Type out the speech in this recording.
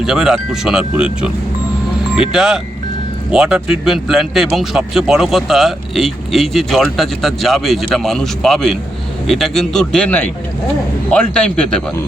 যাবে রাজপুর সোনারপুরের জন্য। এটা ওয়াটার ট্রিটমেন্ট প্ল্যান্টে। এবং সবচেয়ে বড় কথা, এই যে জলটা যেটা যাবে, যেটা মানুষ পাবেন, এটা কিন্তু day night all time পেতে পারে।